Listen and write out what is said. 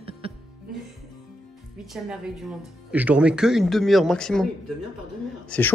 Huitième merveille du monde. Je dormais que une demi-heure maximum. Oui, demi-heure par demi-heure. C'est chaud.